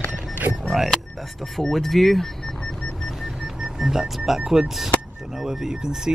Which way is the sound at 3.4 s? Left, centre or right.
Centre.